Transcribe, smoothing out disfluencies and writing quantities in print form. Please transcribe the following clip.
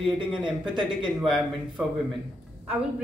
Creating an empathetic environment for women. I will.